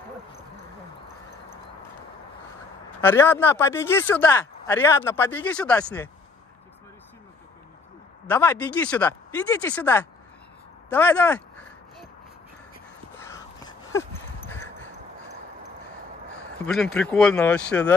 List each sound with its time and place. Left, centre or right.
3.0 s speech: centre
8.3 s speech: centre
13.1 s a sound: centre
16.6 s speech: centre